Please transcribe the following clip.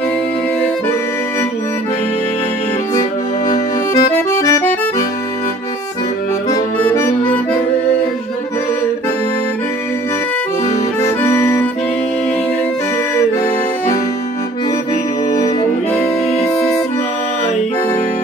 Porumbița, să o răpești de pe pământ, o duci cu tine în cerul sfânt. Vino, Iisus, mai curând.